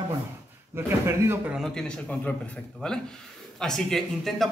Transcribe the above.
Bueno, no es que has perdido, pero no tienes el control perfecto, ¿vale? Así que intenta.